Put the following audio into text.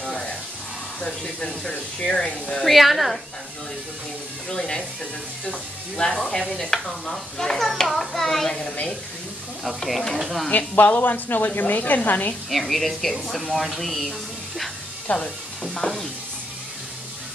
Oh, yeah. So she's been sort of sharing the Rihanna. responsibilities with me, which is really nice because it's just less having to come up with what am I gonna make? Okay, hold on. Aunt Walla wants to know what you're making, honey. Aunt Rita's getting some more leaves. Tell her tamales.